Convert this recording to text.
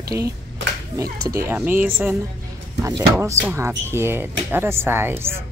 Make today amazing. And they also have here the other size.